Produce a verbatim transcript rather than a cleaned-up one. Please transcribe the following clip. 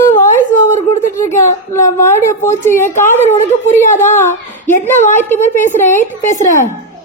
Voice over கொடுத்துட்டு இருக்கேன். நான் வாடிய போச்சு. என் காதல் உனக்கு புரியாதா? என்ன வாய்க்கு போய் பேசுற, எயித்து பேசுற?